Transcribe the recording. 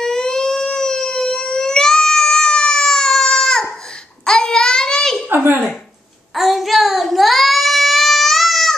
No! Are you ready? I'm ready. I don't know.